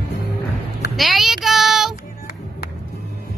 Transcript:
There you go.